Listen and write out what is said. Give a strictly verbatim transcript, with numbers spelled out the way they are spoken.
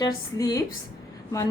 এটার স্লিভস মানে।